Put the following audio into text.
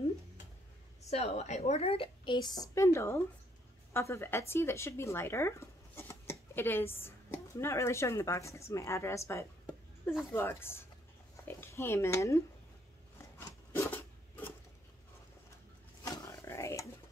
So I ordered a spindle off of Etsy that should be lighter. It is, I'm not really showing the box because of my address, but this is the box it came in. All right.